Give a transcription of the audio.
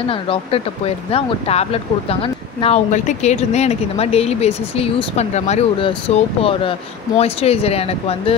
நான் டாக்டர்கிட்ட போயிருந்தேன். அவங்க டேப்லெட் கொடுத்தாங்க. நான் அவங்கள்ட்ட கேட்டிருந்தேன், எனக்கு இந்த மாதிரி டெய்லி பேசிஸில் யூஸ் பண்ணுற மாதிரி ஒரு சோப்பு ஒரு மாய்ஸ்சரைசர் எனக்கு வந்து.